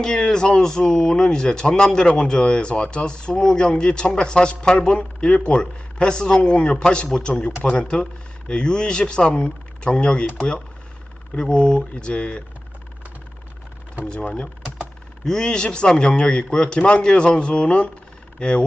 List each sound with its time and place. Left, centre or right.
0.0 s speech: centre
11.3 s speech: centre
14.0 s speech: centre